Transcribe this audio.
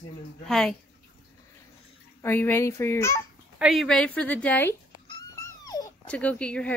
Hey, are you ready for the day to go get your hair?